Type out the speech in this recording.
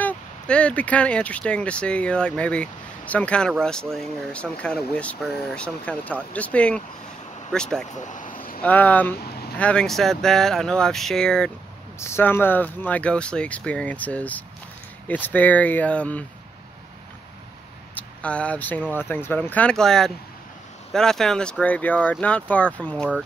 it'd be kind of interesting to see, like maybe some kind of rustling or some kind of whisper or some kind of talk. Just being respectful. Having said that, I know I've shared some of my ghostly experiences. It's very, I've seen a lot of things, but I'm kind of glad that I found this graveyard not far from work.